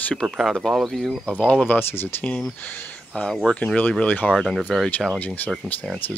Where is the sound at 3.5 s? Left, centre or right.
Centre.